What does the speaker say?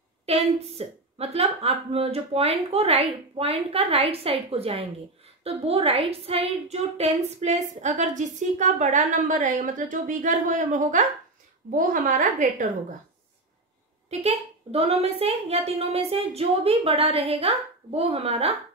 टेंथ्स मतलब आप जो पॉइंट को राइट, पॉइंट का राइट साइड को जाएंगे तो वो राइट साइड जो टेंस प्लेस अगर जिसी का बड़ा नंबर रहेगा, मतलब जो बिगर होगा वो हमारा ग्रेटर होगा। ठीक है, दोनों में से या तीनों में से जो भी बड़ा रहेगा वो हमारा।